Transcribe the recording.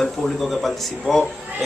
El público que participó.